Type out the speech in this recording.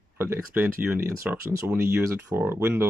But they explain to you in the instructions, only use it for Windows.